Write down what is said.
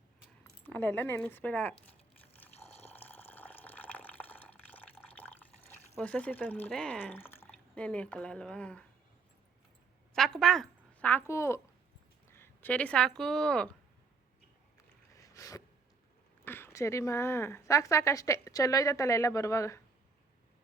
ಅಲ್ಲೆಲ್ಲ ನೆನೆಸ್ಬೇಡ. ಹೊಸ ತಂದರೆ ನೆನೆಯಕ್ಕಲ್ಲ ಅಲ್ವಾ? ಸಾಕು ಬಾ, ಸಾಕು ಸರಿ, ಸಾಕು ಸರಿಮಾ, ಸಾಕು ಸಾಕು ಅಷ್ಟೇ. ಚಲೋ ಐತಲ್ಲ ಎಲ್ಲ ಬರುವಾಗ.